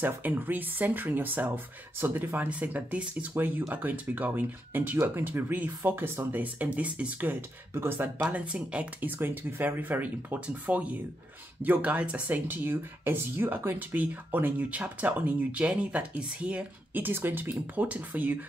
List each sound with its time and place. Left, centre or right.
0.0 s speech: right
8.3 s speech: centre
9.2 s speech: right